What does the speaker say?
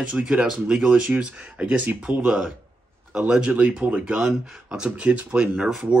Could have some legal issues. I guess he allegedly pulled a gun on some kids playing Nerf War.